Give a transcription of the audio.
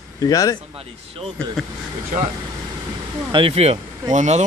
You got it? Somebody's shoulder. Good shot. How do you feel? Good. Want another